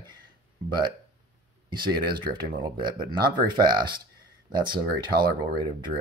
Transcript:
But you see it is drifting a little bit, but not very fast. That's a very tolerable rate of drift.